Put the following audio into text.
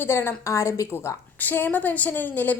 വിതരണം ആരംഭിക്കുക. ക്ഷേമ പെൻഷനിൽ നിലവിൽ.